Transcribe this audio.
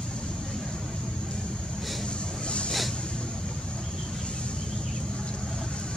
(no speech)